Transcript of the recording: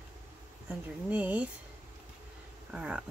Underneath. All right,